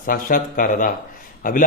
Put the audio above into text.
ಸಾಕ್ಷಾತ್ಕಾರದ.